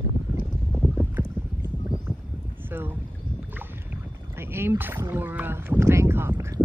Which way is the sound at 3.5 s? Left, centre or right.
Centre.